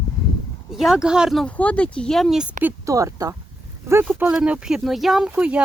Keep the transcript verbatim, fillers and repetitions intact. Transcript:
Як гарно входить ємність під торта. Викопали необхідну ямку, я